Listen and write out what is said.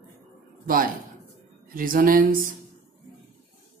By resonance.